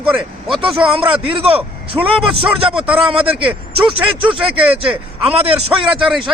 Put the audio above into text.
করে, অথচ আমরা দীর্ঘ 16 বছর যাবত তারা আমাদেরকে চুষে চুষে খেয়েছে। আমাদের স্বৈরাচারী।